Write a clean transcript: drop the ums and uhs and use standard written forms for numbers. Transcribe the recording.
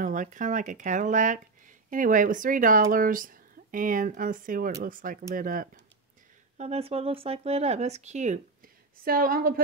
Like kind of like a Cadillac. Anyway, it was $3, and I'll see what it looks like lit up. Oh, that's what it looks like lit up. That's cute. So I'm going to put